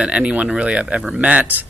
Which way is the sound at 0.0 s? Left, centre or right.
Centre.